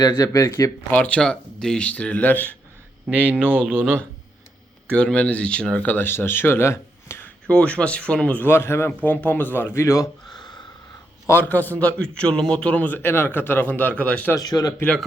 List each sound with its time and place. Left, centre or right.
0.3 s speech: left
0.9 s a man's voice: left
3.1 s speech: right
4.9 s a man's voice: centre; by 7.2 s left
7.4 s a man's voice: centre
8.4 s speech: left
9.0 s speech: left
9.8 s speech: left
11.3 s a man's voice: left
13.0 s speech: left
14.3 s speech: left